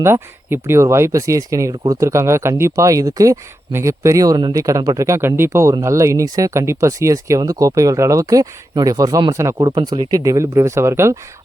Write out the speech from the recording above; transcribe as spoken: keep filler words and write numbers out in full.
தான் இப்படி ஒரு வாய்ப்பை சிஎஸ்கே எனக்கு கொடுத்துருக்காங்க. கண்டிப்பாக இதுக்கு மிகப்பெரிய ஒரு நன்றி கடன் பட்டிருக்கேன். கண்டிப்பாக ஒரு நல்ல இன்னிங்ஸை கண்டிப்பாக சிஎஸ்கே வந்து கோப்பை வெல்ற அளவுக்கு என்னுடைய பர்ஃபார்மன்ஸை நான் கொடுப்பேன்னு சொல்லிட்டு டெவால்ட் பிரெவிஸ் அவர்கள்.